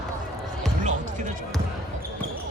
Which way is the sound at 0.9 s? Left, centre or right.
Right.